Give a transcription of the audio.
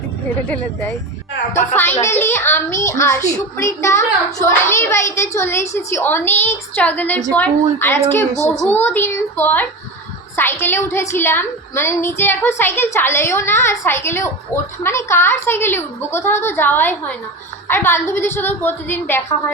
ঠেলে ঠেলে দেয়। তো ফাইনালি আমি আর সুপ্রিতা সোনালির বাড়িতে চলে এসেছি অনেক স্ট্রাগলের পর। আর আজকে বহুদিন পর সাইকেলে উঠেছিলাম, মানে নিজে এখন সাইকেল চালাইও না, আর সাইকেলে ওঠ মানে কার সাইকেলে উঠবো, কোথাও তো যাওয়াই হয় না, আর বান্ধবীদের সাথে প্রতিদিন দেখা হয়।